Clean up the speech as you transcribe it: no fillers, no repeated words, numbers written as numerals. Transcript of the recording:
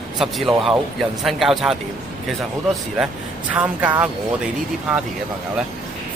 十字路口、人生交叉點，其實好多時呢，參加我哋呢啲 party 嘅朋友呢。